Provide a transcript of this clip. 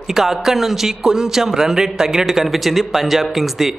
ఇక అక్కడి నుంచి కొంచెం రన్ రేట్ తగ్గినట్టు కనిపించింది పంజాబ్ కింగ్స్ది.